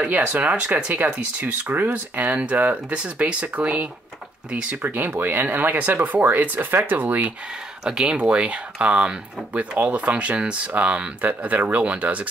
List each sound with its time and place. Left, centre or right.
0.0 s speech: right
4.8 s speech: right
7.8 s speech: centre